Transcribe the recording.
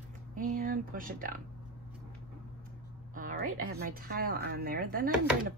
And push it down. All right, I have my tile on there. Then I'm going to